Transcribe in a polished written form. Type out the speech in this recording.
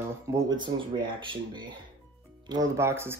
What would someone's reaction be? Well, the box is